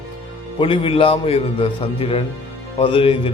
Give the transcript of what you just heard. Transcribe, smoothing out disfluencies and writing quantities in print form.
பொலிவில்லாமல் இருந்த சந்திரன் 15